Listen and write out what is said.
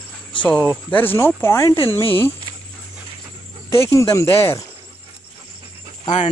So there is no point in me taking them there. And